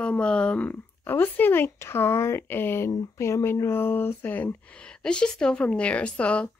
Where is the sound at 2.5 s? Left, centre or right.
Left.